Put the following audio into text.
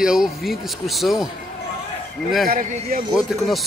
Ouvinte, excursão, né? Conte com o nosso.